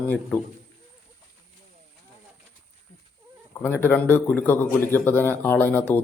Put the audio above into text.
കുടഞ്ഞിട്ട് രണ്ട് കുലുക്കൊക്കെ കുലുക്കിയപ്പോൾ തന്നെ ആളതിനകത്ത്.